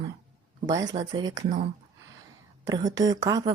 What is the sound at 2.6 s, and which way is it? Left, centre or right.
Speech, centre.